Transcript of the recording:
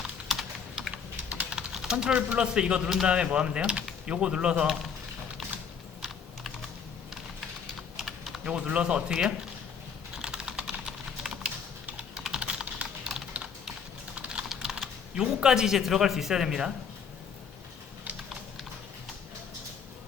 컨트롤 플러스 이거 누른 다음에 뭐 하면 돼요? 요거 눌러서 어떻게 해요? 요거까지 이제 들어갈 수 있어야 됩니다.